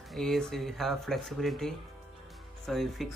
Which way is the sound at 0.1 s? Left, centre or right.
Centre.